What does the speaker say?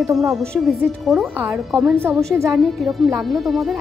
তোমরা অবশ্যই ভিজিট করো আর কমেন্টস অবশ্যই জানিও কীরকম লাগলো তোমাদের।